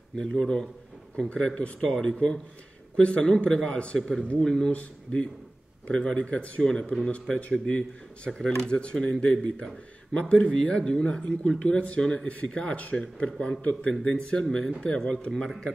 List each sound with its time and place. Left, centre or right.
0.2 s speech: centre
8.3 s speech: centre
8.6 s speech: centre
10.1 s speech: left
12.0 s speech: centre